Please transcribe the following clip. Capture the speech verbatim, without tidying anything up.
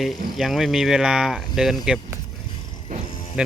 ยังไม่มีเวลาเดินเก็บ